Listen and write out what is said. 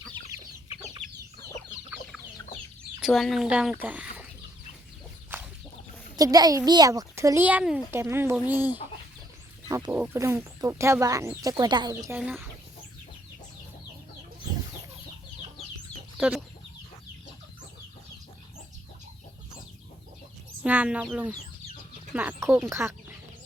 สวนน้องดำกะ อยากได้เบี้ยบักทุเรียน แต่มันบ่มี เฮาปลูก ปลูกแถวบ้าน จักว่าได้บ่จักเนาะ ต้นงามเนาะลุง หมากโค้งคัก